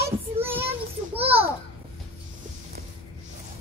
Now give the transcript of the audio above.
It's Liam's wolf.